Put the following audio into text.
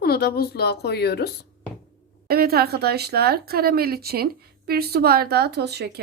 Bunu da buzluğa koyuyoruz. Evet arkadaşlar, karamel için 1 su bardağı toz şeker.